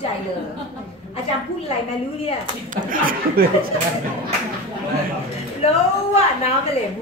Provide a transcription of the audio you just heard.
ใจเลย อาจารย์พูดอะไรไม่รู้เรื่อง လုံးဝနားမလည်။